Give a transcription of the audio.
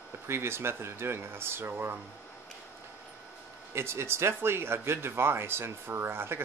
the previous method of doing this. So it's definitely a good device, and for I think I